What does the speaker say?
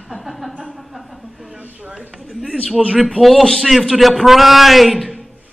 This was repulsive to their pride.